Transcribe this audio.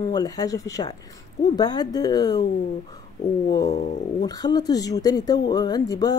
ولا حاجة في شعري. ومن بعد ونخلط الزيوت. أنا تو عندي.